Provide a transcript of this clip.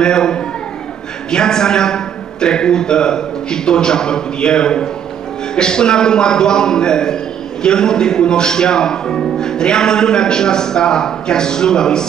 Meu, viața mea trecută și tot ce am făcut eu. Căci până acum, Doamne, eu nu Te cunoșteam. Trăiam în lumea aceasta chiar sluga lui.